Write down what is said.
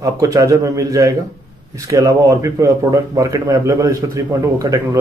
आपको चार्जर में मिल जाएगा। इसके अलावा और भी प्रोडक्ट मार्केट में अवेलेबल है जिसमें 3.0 का टेक्नोलॉजी।